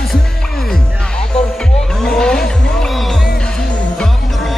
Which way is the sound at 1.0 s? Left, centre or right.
Left.